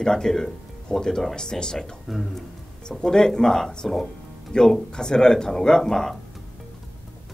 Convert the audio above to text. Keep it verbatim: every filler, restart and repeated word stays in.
掛ける法廷ドラマに出演したいと。うん。そこでまあその業課せられたのがまあ。